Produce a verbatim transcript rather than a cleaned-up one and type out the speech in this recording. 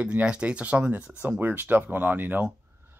The United States or something. It's some weird stuff going on, you know.